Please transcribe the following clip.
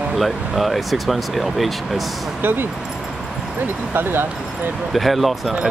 Like at 6 months of age, as Kelvin, when did things started? His hair drop. The hair loss.